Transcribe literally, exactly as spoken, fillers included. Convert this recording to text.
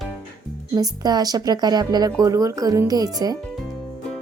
मस्त अशा प्रकारे आपल्याला गोल गोल करून घ्यायचं आहे.